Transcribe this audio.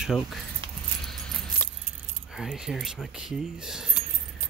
Choke. Alright, here's my keys.